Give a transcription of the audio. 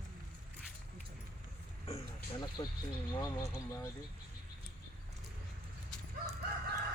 వెనక్కి వచ్చి మా మొహం బాది.